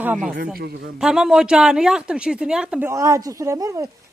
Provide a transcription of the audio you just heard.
Hem çocuk hem Tamam ocağını yaktım, şişini yaktım. Bir ağacı süremiyor mu?